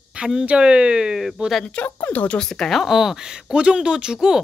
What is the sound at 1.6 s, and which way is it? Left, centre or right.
Speech, left.